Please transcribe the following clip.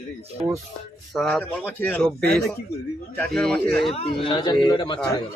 21/7/24 BABAI।